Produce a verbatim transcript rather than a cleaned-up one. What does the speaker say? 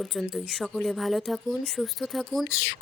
পর্যন্তই। সকলে ভালো থাকুন, সুস্থ থাকুন।